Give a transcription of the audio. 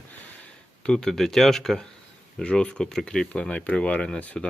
Тут іде тяжка, жорстко прикріплена і приварена сюди.